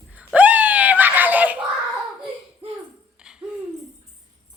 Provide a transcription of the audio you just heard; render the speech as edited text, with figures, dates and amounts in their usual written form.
उई, बघाले.